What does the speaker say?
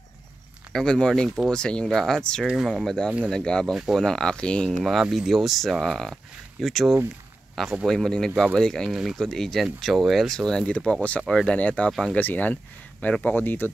Good morning po sa inyong lahat, sir, mga madam na nag-aabang po ng aking mga videos sa YouTube. Ako po ay muling nagbabalik, ang inyong lingkod, Agent Joel. So nandito po ako sa Urdaneta, Pangasinan. Mayroon po ako dito.